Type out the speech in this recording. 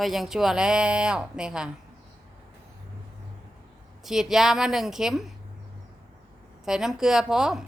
ก็ยังชั่วแล้วนี่ค่ะ ฉีดยามาหนึ่งเข็ม ใส่น้ำเกลือพร้อม